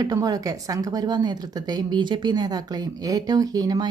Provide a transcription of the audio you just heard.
കിട്ടുമ്പോഴൊക്കെ സംഘപരിവാർ നേതൃത്വത്തെയും BJP നേതാക്കളെയും ഏറ്റവും ഹീനമായി.